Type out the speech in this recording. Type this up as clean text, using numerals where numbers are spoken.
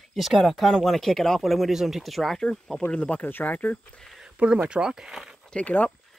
You just gotta kind of want to kick it off. What I'm gonna do is I'm gonna take the tractor. I'll put it in the bucket of the tractor, put it in my truck, take it up.